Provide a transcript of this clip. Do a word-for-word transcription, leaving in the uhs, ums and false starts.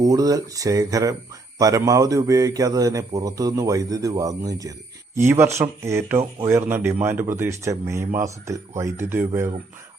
കൂടുതൽ ശേഖരം പരമാവധി ഉപയോഗിക്കാതെ തന്നെ പുറത്തുനിന്ന് വൈദ്യുതി വാങ്ങുകയും ചെയ്തു. ഈ വർഷം ഏറ്റവും ഉയർന്ന ഡിമാൻഡ് പ്രതീക്ഷിച്ച മെയ് മാസത്തിൽ വൈദ്യുതി ഉപയോഗം.